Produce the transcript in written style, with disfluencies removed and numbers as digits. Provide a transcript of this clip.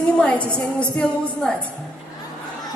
Занимаетесь, я не успела узнать.